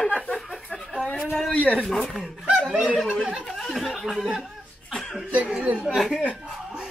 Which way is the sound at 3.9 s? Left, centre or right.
Centre.